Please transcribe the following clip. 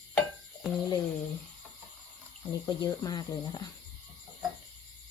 อันนี้เลย อันนี้ก็เยอะมากเลยนะคะ